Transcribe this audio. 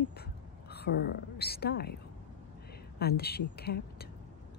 Her style, and she kept.